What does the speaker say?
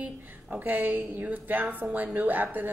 Okay, you found someone new after